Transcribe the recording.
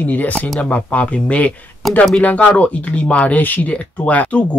နေတဲ့အသင်းထဲမှာပါပေမဲ့ အင်တာမီလန်ကတော့ အီတလီမှာတည်းရှိတဲ့အတွက် သူ့ကိ